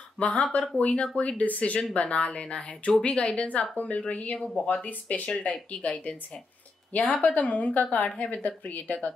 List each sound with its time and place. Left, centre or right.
0.2 s a woman's voice: left
1.4 s a woman's voice: left
3.7 s a woman's voice: left
4.1 s a woman's voice: left
4.6 s a woman's voice: left